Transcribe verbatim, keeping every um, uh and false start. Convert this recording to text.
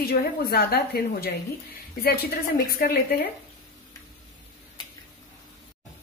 जो है वो ज्यादा थिन हो जाएगी। इसे अच्छी तरह से मिक्स कर लेते हैं।